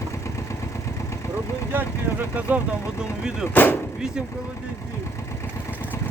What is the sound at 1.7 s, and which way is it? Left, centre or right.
Speech, right.